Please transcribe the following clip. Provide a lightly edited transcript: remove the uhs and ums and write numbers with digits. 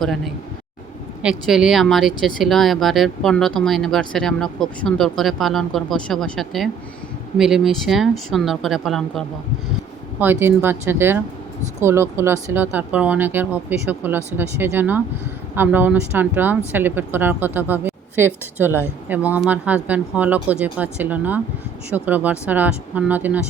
করে নেই। অ্যাকচুয়ালি আমার ইচ্ছে ছিল এবারের 15তম অ্যানিভার্সারি আমরা খুব সুন্দর করে পালন করব, সবার সাথে মিলেমিশে সুন্দর করে পালন করব। ওই দিন বাচ্চাদের স্কুলও খোলা ছিল, তারপর অনেকের অফিসও খোলা ছিল, সেজন্য আমরা অনুষ্ঠানটা সেলিব্রেট করার কথা ভাবি 5th July. এবং আমার হাজব্যান্ড হলও খুঁজে পাচ্ছিল না, শুক্রবার ছাড়া অন্যদিন।